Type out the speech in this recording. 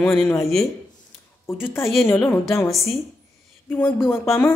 Wọ́n nínú ayé. Ojú táyé ni Ọlọ́run dá wọn sí. Bí wọ́n gbé wọn pamọ́.